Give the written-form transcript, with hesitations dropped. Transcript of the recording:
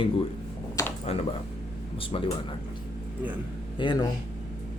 Ano ba? Mas maliwanag. Yan. Ayan o.